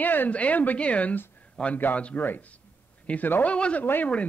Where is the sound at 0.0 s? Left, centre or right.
Left.